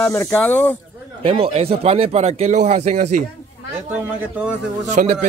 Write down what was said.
Mercado. Vemos, ¿esos panes para qué los hacen así? Esto más que todo se usa. Son de